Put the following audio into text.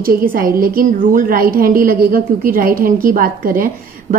नीचे की साइड, लेकिन rule right hand ही लगेगा क्योंकि राइट हैंड की बात करें।